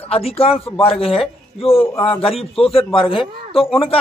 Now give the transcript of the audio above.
अधिकांश वर्ग है जो गरीब शोषित वर्ग है, तो उनका।